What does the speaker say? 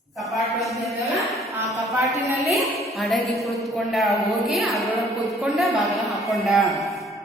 ಕಪಾಟು ಅಂತ ಹೇಳಿದಲ್ಲ, ಆ ಕಪಾಟಿನಲ್ಲಿ ಅಡಗಿ ಕುಳಿತುಕೊಂಡ. ಹೋಗಿ ಅದರೊಳಗೆ ಕೂತ್ಕೊಂಡ, ಬಾಗಿಲ ಹಾಕೊಂಡ.